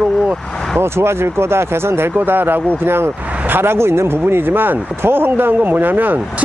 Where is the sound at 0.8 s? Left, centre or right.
Right.